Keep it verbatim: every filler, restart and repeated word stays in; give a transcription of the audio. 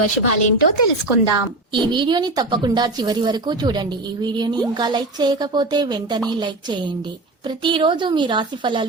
శుభాలేంటో తెలుసుకుందాం. ఈ వీడియోని తప్పకుండా చివరి వరకు చూడండి. ఈ వీడియోని ఇంకా లైక్ చేయకపోతే వెంటనే లైక్ చేయండి. ప్రతిరోజు మీ రాశి ఫలాలు.